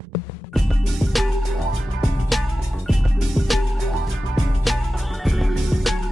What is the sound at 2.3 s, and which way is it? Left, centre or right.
Music, centre.